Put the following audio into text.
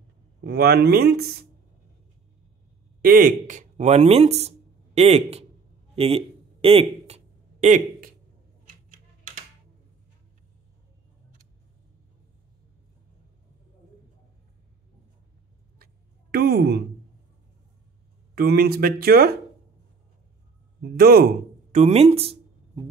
One means एक. One means एक. एक, एक. Two. Two means बच्चों दो. Two means.